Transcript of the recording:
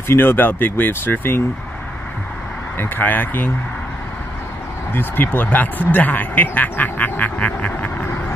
If you know about big wave surfing and kayaking, these people are about to die.